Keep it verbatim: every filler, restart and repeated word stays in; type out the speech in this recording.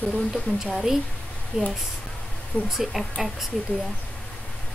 Suruh untuk mencari yes fungsi f x gitu ya.